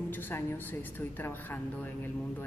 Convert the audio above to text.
Muchos años estoy trabajando en el mundo.